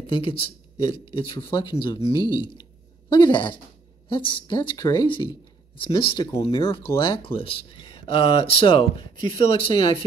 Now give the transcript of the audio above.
I think it's reflections of me. Look at that. That's crazy. It's mystical, Miraculous. So if you feel like saying, I feel